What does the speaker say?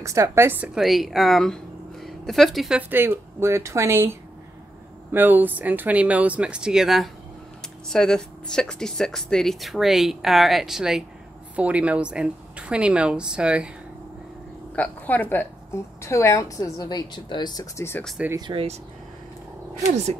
Mixed up basically, the 50-50 were 20 mils and 20 mils mixed together. So the 66-33 are actually 40 mils and 20 mils. So got quite a bit, 2 ounces of each of those 66-33s. How does it